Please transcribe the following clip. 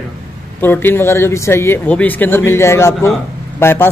Protein वगैरह जो भी चाहिए वो भी इसके अंदर मिल जाएगा आपको। बाईपास।